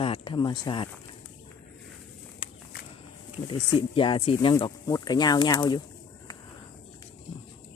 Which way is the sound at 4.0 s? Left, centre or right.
Left.